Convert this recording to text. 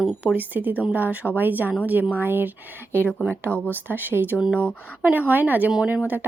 পরিস্থিতি তোমরা সবাই জানো যে মায়ের এরকম একটা অবস্থা, সেই জন্য মানে হয় না যে মনের মধ্যে একটা।